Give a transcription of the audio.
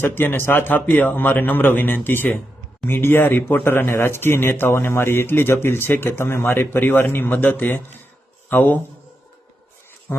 સત્યને સાથ આપીએ, અમારે નમ્ર વિનંતી છે. મીડિયા, રિપોર્ટર અને રાજકીય નેતાઓને મારી એટલી જ અપીલ છે કે તમે મારી પરિવારની મદદે આવો.